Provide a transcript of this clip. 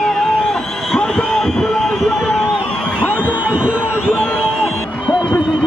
Hezar silav were, hezar silav were. Her bijî.